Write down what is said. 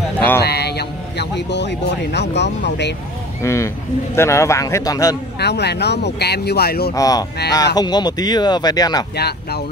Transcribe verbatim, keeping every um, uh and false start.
À. Là dòng dòng Hibo Hibo thì nó không có màu đen. Ừ. Tức là nó vàng hết toàn thân. Không, là nó màu cam như vậy luôn. Ờ. À, không có một tí vẹt đen nào. Dạ, đầu.